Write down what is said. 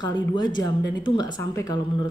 Kali 2 jam dan itu nggak sampai kalau menurut.